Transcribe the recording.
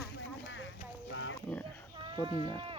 เนี่ยคนนะ